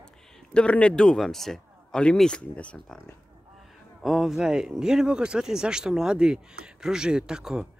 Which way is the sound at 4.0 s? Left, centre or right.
Centre.